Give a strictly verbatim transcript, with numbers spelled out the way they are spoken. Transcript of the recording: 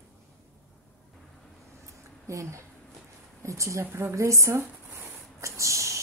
Bien, he hecho ya progreso.